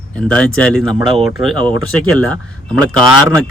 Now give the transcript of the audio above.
എന്താണെന്ന് വെച്ചാൽ നമ്മുടെ ഓട്ടോറിക്ഷയ്ക്കല്ല, നമ്മളെ കാറിനൊക്കെ.